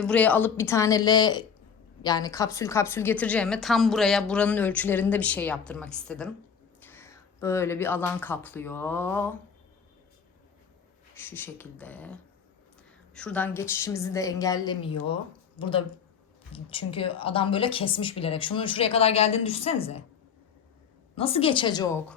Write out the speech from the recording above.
Buraya alıp bir tane L, yani kapsül kapsül getireceğime tam buraya buranın ölçülerinde bir şey yaptırmak istedim. Böyle bir alan kaplıyor. Şu şekilde. Şuradan geçişimizi de engellemiyor. Burada çünkü adam böyle kesmiş bilerek. Şunun şuraya kadar geldiğini düşünsenize. Nasıl geçecek?